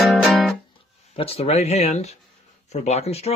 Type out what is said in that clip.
That's the right hand for Block and Strum.